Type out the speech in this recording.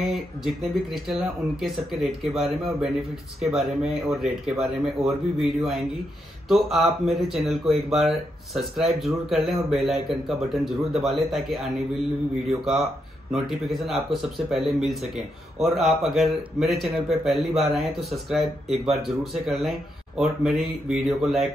जितने भी क्रिस्टल हैं उनके सबके रेट के बारे में और बेनिफिट्स के बारे में और रेट के बारे में और भी वीडियो आएंगी। तो आप मेरे चैनल को एक बार सब्सक्राइब जरूर कर लें और बेल आइकन का बटन जरूर दबा लें ताकि आने वाली वीडियो का नोटिफिकेशन आपको सबसे पहले मिल सके। और आप अगर मेरे चैनल पर पहली बार आए हैं तो सब्सक्राइब एक बार ज़रूर से कर लें और मेरी वीडियो को लाइक।